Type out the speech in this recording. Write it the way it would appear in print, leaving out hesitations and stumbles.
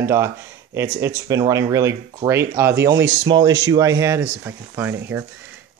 And it's been running really great. The only small issue I had is, if I can find it here,